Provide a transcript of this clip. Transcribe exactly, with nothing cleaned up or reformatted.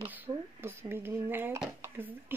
بصوا بصوا بيجي من الناحية.